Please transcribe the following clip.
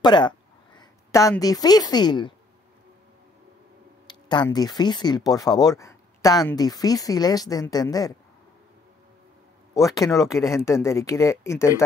Tan difícil. Tan difícil, por favor. Tan difícil es de entender. ¿O es que no lo quieres entender y quieres intentar